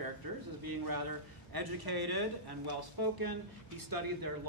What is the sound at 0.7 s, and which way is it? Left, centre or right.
Speech, right.